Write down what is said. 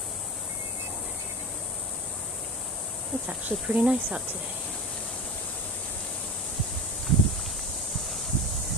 It's actually pretty nice out today.